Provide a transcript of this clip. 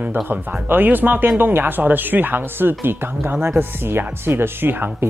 的很烦。而 uSmile 电动牙刷的续航是比刚刚那个洗牙器的续航比。